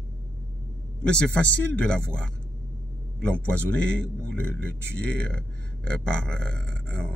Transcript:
Mais c'est facile de l'avoir. L'empoisonner ou le tuer par un